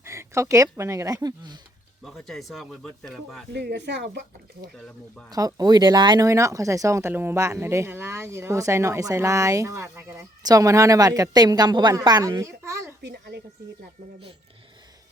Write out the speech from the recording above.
เขาเก็บมันก็ได้ บ่เข้าใจซองไปเบิดแต่ละบ้าน เหลือ20 บาท แต่ละหมู่บ้าน เขาโอ้ยได้หลายเนาะเนาะเขาใส่ซองแต่ละหมู่บ้านนะเด้ ผู้ใส่หน่อยใส่หลาย ซองมันเฮาในวัดก็เต็มกำพะบันปั่น ปีหน้าเลยเขาสิเฮ็ดลัดมาแล้วบ่